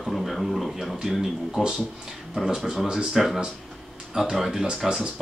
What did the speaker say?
Colombiana de Urología no tiene ningún costo para las personas externas a través de las casas.